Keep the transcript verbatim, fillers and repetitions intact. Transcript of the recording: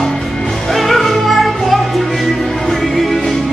Oh, I want to be free.